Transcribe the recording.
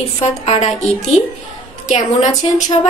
ইফফাত আরা ইতি। কেমন আছেন সবাই?